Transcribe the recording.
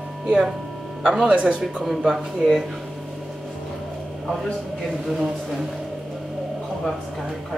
Yeah, I'm not necessarily coming back here. I'll just get the donuts and come back to carry.